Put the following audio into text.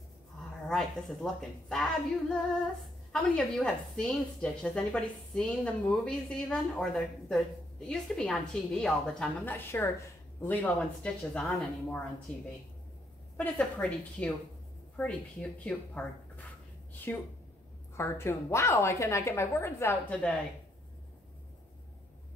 All right, this is looking fabulous. How many of you have seen Stitch? Has anybody seen the movies even? Or it used to be on TV all the time. I'm not sure Lilo and Stitch is on anymore on TV. But it's a pretty cute cartoon. Wow, I cannot get my words out today.